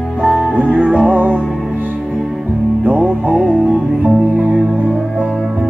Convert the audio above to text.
When your arms don't hold me near.